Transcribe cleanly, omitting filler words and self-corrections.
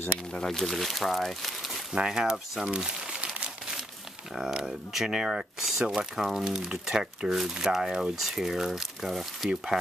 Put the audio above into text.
But I'll give it a try. And I have some generic silicone detector diodes here. Got a few.